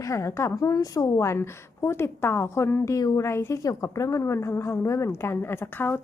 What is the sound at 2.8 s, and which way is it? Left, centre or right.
Speech, left.